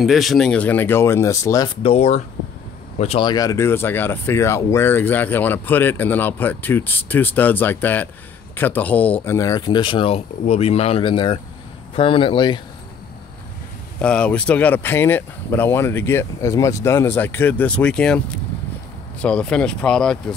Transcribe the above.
Conditioning is going to go in this left door, which all I got to do is I got to figure out where exactly I want to put it, and then I'll put two studs like that, cut the hole, and the air conditioner will be mounted in there permanently. We still got to paint it, but I wanted to get as much done as I could this weekend. So the finished product is